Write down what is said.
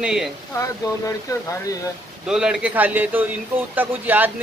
नहीं है? हाँ, दो लड़के खाली है। दो लड़के खाली है, तो इनको उतना कुछ याद नहीं।